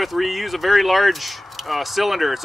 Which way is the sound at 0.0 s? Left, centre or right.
Centre.